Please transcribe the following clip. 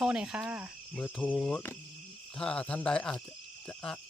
ทรหน่อยค่ะ เบอร์โทร ถ้าท่านใดอาจจะ